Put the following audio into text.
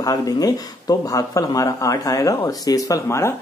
भाग देंगे तो भागफल हमारा 8 आएगा और शेषफल हमारा